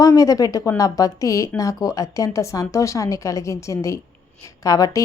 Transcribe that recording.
మీద పెట్టుకున్న భక్తి నాకు అత్యంత సంతోషాన్ని కలిగించింది. కాబట్టి.